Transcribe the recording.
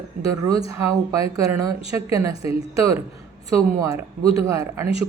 दररोज हा उपाय करणं शक्य नसेल तर सोमवार, बुधवार आणि